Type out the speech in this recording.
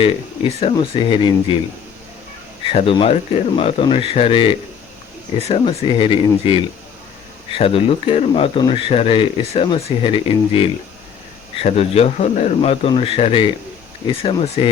ঈসা মসিহের ইঞ্জিল, সাধু মার্কের মত অনুসারে ঈসা মসিহের ইঞ্জিল, সাধু লুকের মত অনুসারে ঈসা মসিহের ইঞ্জিল, সাধু যোহনের মত অনুসারে ঈসা মসিহের।